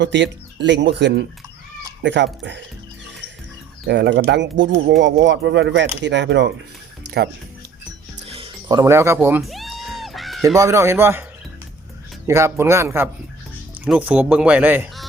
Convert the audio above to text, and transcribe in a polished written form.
ติดเร่งบ่ขึ้น นะครับ แล้วก็ดังบูดบูดวอดวอดแวดแวดแวดที่นะพี่น้อง ครับ ถอดออกมาแล้วครับผม เห็นบ่พี่น้องเห็นบ่ นี่ครับผลงานครับ ลูกสูบเบิ้งไว้เลย